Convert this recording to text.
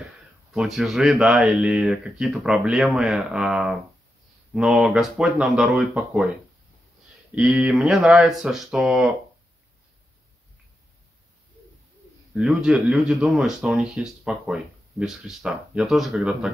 Платежи, да, или какие-то проблемы, но Господь нам дарует покой. И мне нравится, что люди думают, что у них есть покой без Христа. Я тоже когда-то так